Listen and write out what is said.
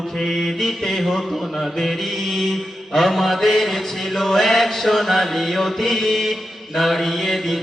রুখে দিতে হতো না দেরি। আমাদের ছিল এক সোনালি অতীত, দাঁড়িয়ে।